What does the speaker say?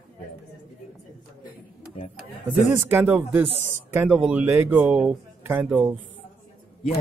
Yeah. But this is kind of a Lego kind of.